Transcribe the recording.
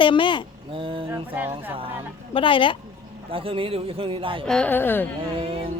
ต็มแม่ หนึ่งสองสาม ไม่ได้แล้ว ได้เครื่องนี้ดูอีกเครื่องนี้ได้อยู่ เออเออเออ หนึ่ง